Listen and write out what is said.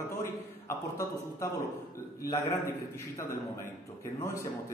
Ha portato sul tavolo la grande criticità del momento, che noi siamo